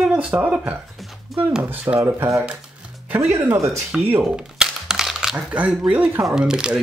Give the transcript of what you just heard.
Another starter pack. I've got another starter pack. Can we get another teal? I really can't remember getting